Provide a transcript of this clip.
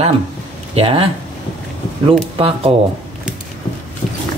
Ya, lupa kok.